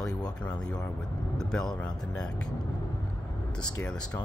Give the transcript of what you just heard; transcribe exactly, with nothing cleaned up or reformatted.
Walking around the yard with the bell around the neck to scare the skunk.